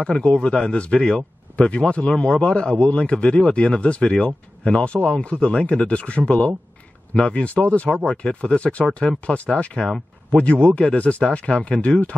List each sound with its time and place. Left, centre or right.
0.0 s a man's voice: centre
11.7 s speech: centre